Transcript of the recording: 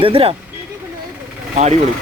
ഇതെന്തിനാ? അടിപൊളി.